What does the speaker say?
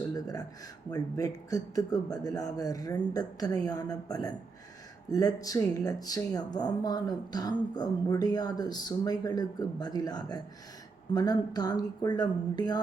சொல்லுகிறார், உங்கள் வெட்கத்துக்கு பதிலாக ரெண்டத்தனையான பலன். லட்சை லட்சை அவமானம் தாங்க முடியாத சுமைகளுக்கு பதிலாக, மனம் தாங்கிக் கொள்ள முடியாத.